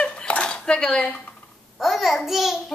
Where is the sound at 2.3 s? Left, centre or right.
Centre.